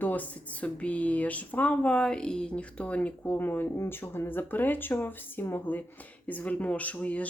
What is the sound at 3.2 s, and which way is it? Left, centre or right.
Speech, left.